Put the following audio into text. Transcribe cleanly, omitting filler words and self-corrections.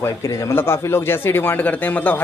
5 की रेंज है, मतलब काफ़ी लोग जैसी डिमांड करते हैं, मतलब।